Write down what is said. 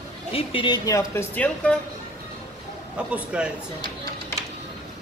И передняя автостенка опускается.